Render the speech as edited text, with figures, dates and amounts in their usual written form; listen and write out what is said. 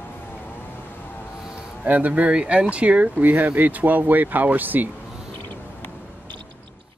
And at the very end here, we have a 12-way power seat.